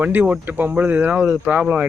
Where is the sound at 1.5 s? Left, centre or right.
Centre.